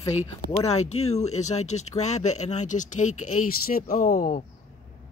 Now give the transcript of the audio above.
What I do is I just grab it and I just take a sip. Oh.